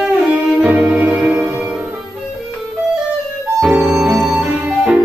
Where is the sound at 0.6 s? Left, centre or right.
Centre.